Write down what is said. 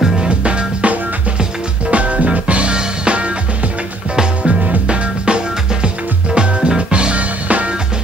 (no speech)